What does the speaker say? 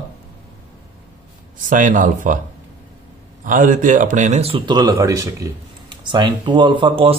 Sine alpha. આ રીતે આપણે એને સૂત્ર લગાડી શકીએ. Sine two alpha cos.